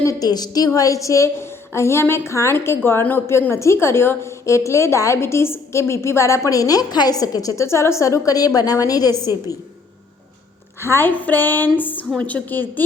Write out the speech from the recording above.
અને ટેસ્ટી હોય છે. અહીંયા મેં ખાંડ કે ગોળનો ઉપયોગ નથી કર્યો, એટલે ડાયાબિટીસ કે બીપીવાળા પણ એને ખાઈ શકે છે. તો ચાલો શરૂ કરીએ બનાવવાની recipe. Hi friends, હું છું કીર્તિ.